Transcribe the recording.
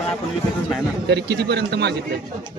आपण विकतच नाही ना. तरी कितीपर्यंत मागितलंय?